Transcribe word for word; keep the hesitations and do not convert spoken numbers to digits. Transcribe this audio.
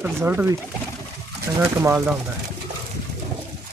رزلٹ وی چنگا کمال دا ہوندا ہے۔